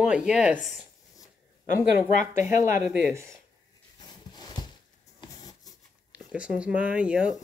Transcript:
Want? Yes. I'm going to rock the hell out of this. This one's mine. Yep.